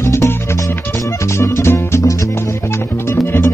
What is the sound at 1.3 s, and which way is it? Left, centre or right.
Music, left.